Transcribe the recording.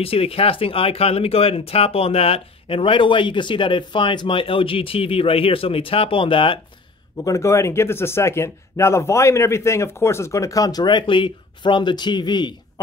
You see the casting icon. Let me go ahead and tap on that. And right away, you can see that it finds my LG TV right here. So let me tap on that. We're going to go ahead and give this a second. Now the volume and everything, of course, is going to come directly from the TV.